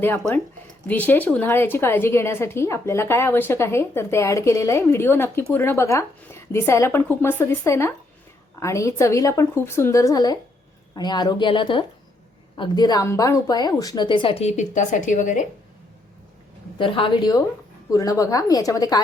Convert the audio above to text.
आपण विशेष उन्हाळ्याची काळजी घेण्यासाठी आपल्याला काय आवश्यक आहे तर ते ॲड केलेलं आहे. व्हिडिओ नक्की पूर्ण बघा. दिसायला पण खूप मस्त दिसतंय ना आणि चवीला पण खूप सुंदर झालंय आणि आरोग्याला तर अगदी रामबाण उपाय आहे, उष्णतेसाठी, पित्तासाठी वगैरे. तर हा व्हिडिओ पूर्ण बघा. मी याच्यामध्ये काय